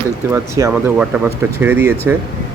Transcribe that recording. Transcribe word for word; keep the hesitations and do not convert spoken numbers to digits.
দেখতে পাচ্ছি আমাদের ওয়াটার বাসটা ছেড়ে দিয়েছে।